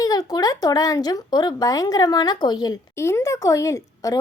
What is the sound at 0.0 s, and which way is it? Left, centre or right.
Speech, left.